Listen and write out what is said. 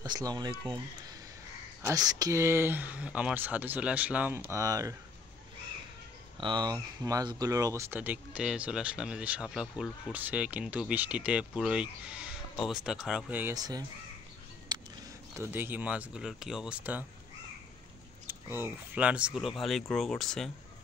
আসসালামু আলাইকুম। আজকে আমার ছাদে চলে আসলাম আর মাছগুলোর অবস্থা দেখতে চলে আসলাম। এই যে শাপলা ফুল ফুটছে, কিন্তু বৃষ্টিতে পুরোই অবস্থা খারাপ হয়ে গেছে। তো দেখি মাছগুলোর কি অবস্থা। ও প্লান্টসগুলো ভালোই গ্রো করছে।